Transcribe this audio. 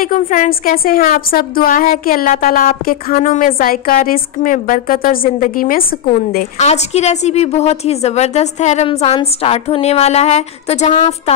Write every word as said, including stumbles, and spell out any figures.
Friends, कैसे हैं आप सब? दुआ है कि अल्लाह ताला आपके खानों में जायका, रिज़्क में बरकत और ज़िंदगी में सुकून दे। आज की रेसिपी बहुत ही ज़बरदस्त है। रमज़ान स्टार्ट होने वाला है, तो जहां।